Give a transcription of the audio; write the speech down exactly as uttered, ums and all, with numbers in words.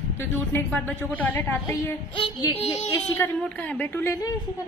क्योंकि उठने के बाद बच्चों को टॉयलेट आता ही है। ये ये एसी का रिमोट कहाँ है बेटू, ले ले एसी का।